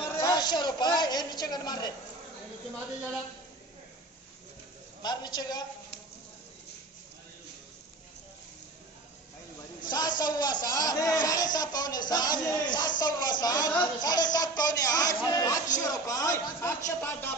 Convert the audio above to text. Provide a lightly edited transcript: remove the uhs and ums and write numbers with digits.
600 रुपये. हे नीचे गट मार रे, मार नीचे ग. 6, 6.25, 6.5, 6.75, 7, 7.25, 7.5, 7.75, 800 रुपये, 805 10.